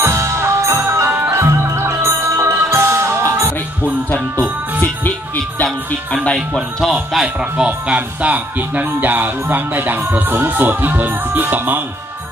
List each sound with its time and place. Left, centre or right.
0.0 s music: right
6.1 s speech: centre
7.5 s speech: centre; by 11.8 s right